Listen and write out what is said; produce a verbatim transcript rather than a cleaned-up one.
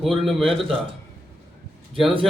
కోరిన మీదట జనసేన.